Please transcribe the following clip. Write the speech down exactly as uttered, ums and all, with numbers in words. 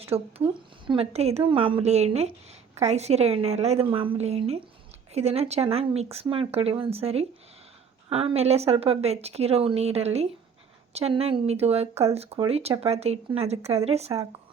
ಉಪ್ಪು ಮತ್ತು ಇದು ಮಾಮೂಲಿ ಎಣ್ಣೆ, ಕಾಯಿಸಿರೋ ಎಣ್ಣೆ ಅಲ್ಲ, ಇದು ಮಾಮೂಲಿ ಎಣ್ಣೆ. ಇದನ್ನು ಚೆನ್ನಾಗಿ ಮಿಕ್ಸ್ ಮಾಡ್ಕೊಳ್ಳಿ ಒಂದು ಸರಿ. ಆಮೇಲೆ ಸ್ವಲ್ಪ ಬೆಚ್ಚಗಿರೋ ನೀರಲ್ಲಿ ಚೆನ್ನಾಗಿ ಮಿದುವಾಗಿ ಕಲಿಸ್ಕೊಳ್ಳಿ. ಚಪಾತಿ ಹಿಟ್ಟನ್ನ ಅದಕ್ಕಾದರೆ ಸಾಕು.